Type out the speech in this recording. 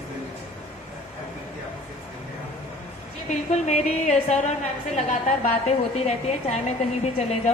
जी बिल्कुल, मेरी सर और मैम से लगातार बातें होती रहती है, चाहे मैं कहीं भी चले जाऊँ।